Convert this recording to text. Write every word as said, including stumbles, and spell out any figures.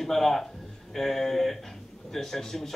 Σήμερα ε, τέσσερις και μισή.